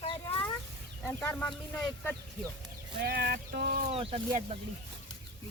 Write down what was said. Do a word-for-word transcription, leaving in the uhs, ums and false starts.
કર્યા અને તાર મમ્મીનો એક જ થયો. આ તો તબિયત બગડી.